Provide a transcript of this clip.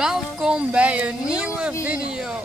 Welkom bij een nieuwe video.